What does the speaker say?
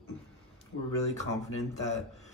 We're really confident that